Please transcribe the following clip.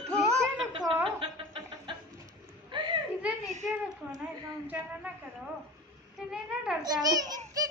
नीचे रखो, इधर नीचे रखो ना, इतना ऊंचा ना करो, फिर नहीं ना डरता।